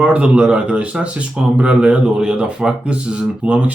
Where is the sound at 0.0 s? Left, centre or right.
Right.